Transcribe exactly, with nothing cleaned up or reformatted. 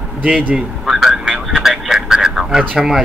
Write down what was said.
जी जी। गुलबर्ग में, उसके back side पर रहता हूँ। अच्छा।